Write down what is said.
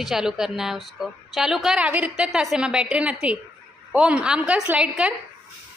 चालू करना है उसको. ચાલુ કર. આવી રીતે જ થશે, એમાં બેટરી નથી. ઓમ, આમ કર, સ્લાઇડ કર.